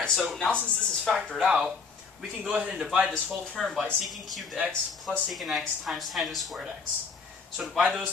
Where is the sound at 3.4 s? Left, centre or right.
Centre.